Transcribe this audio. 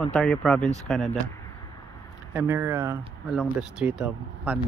Ontario Province, Canada. I'm here along the street of